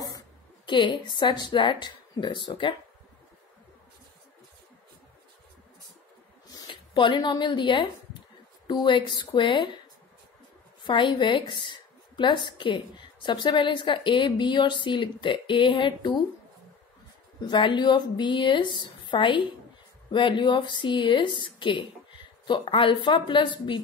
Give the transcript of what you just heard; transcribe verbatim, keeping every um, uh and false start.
K such that this, okay. Polynomial दिया है two x square five x plus k. सबसे पहले इसका ए, बी और सी लिखते हैं। ए है two, value of b is five, value of c is k. तो alpha plus beta.